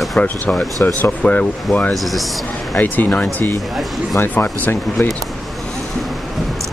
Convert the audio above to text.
A prototype, so software-wise, is this 80, 90, 95% complete?